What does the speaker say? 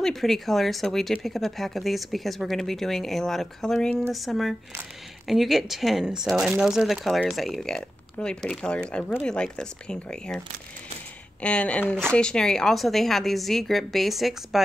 Really pretty colors, so we did pick up a pack of these because we're going to be doing a lot of coloring this summer. And you get 10, so, and those are the colors that you get. Really pretty colors. I really like this pink right here. And the stationery, also they had these Z-Grip Basics by